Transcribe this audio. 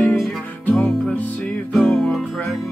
You don't perceive the world correctly.